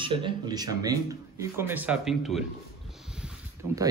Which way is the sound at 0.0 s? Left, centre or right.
Centre.